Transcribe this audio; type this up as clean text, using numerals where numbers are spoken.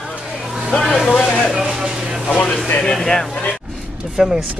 No, go right ahead. I wanted to stand down. You're filming a.